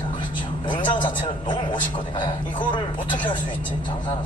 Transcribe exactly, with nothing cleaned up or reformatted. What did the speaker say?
그렇죠. 문장 자체는 너무 멋있거든요. 네. 이거를 어떻게 할 수 있지? 장사는.